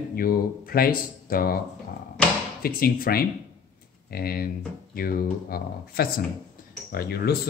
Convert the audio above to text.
You place the fixing frame and you fasten, or you loosen.